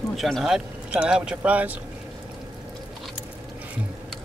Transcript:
You trying to hide? You trying to hide with your fries?